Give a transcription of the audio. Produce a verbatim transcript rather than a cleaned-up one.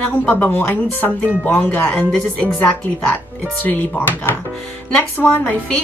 Akong pabango, I need something bongga, and this is exactly that. It's really bongga. Next one, my favorite.